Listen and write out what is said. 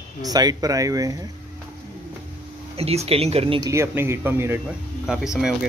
Site पर आए हुए हैं डीस्केलिंग करने के लिए अपने heat pump unit में। काफ़ी समय हो गया।